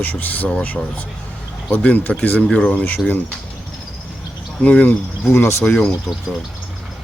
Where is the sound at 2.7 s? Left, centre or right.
Left.